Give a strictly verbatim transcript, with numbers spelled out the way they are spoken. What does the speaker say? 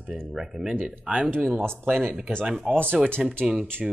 Been recommended. I'm doing Lost Planet because I'm also attempting to